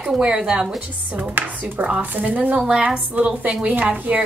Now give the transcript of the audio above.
I can wear them, which is so super awesome. And then the last little thing we have here